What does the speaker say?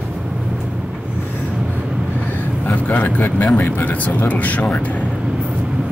I've got a good memory, but it's a little short.